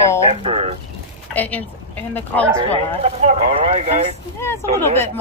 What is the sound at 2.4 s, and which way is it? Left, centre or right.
Speech, centre.